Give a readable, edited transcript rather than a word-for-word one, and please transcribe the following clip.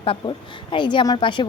পাঁপড়। আর এই যে আমার পাশে।